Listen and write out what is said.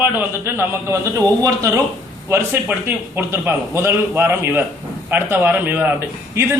வந்துட்டு நமக்கு வந்துட்டு ஒவ்வொருத்தரும் வரிசைப்படுத்தி கொடுத்துருப்பாங்க. முதல் வாரம் இவர், அடுத்த வாரம் இவர், அப்படி. இது.